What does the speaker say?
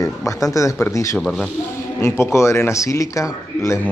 Bastante desperdicio, ¿verdad? Un poco de arena sílica. Les